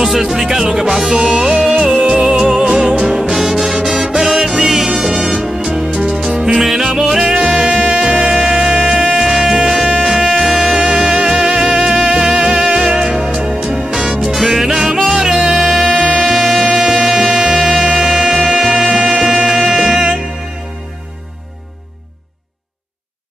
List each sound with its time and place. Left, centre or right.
0.0 s music: centre
14.2 s music: centre